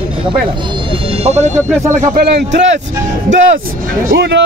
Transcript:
La capela. Papelito, empieza la capela en 3, 2, 1.